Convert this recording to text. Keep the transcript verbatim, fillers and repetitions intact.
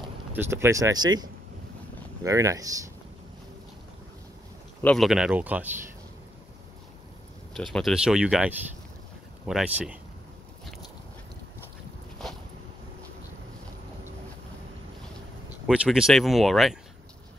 Just the place that I see. Very nice. Love looking at old cars. Just wanted to show you guys what I see. Which we can save them all, right?